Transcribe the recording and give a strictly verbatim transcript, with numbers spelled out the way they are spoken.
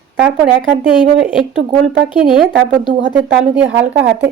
তারপর এক হাত দিয়ে এইভাবে একটু গোল পাকিয়ে নিয়ে তারপর দু হাতের তালু দিয়ে হালকা হাতে।